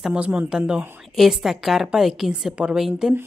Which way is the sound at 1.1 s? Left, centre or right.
Centre.